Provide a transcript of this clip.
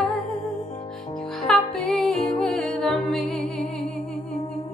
You're happy without me.